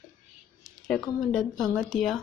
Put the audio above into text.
Recommended banget ya.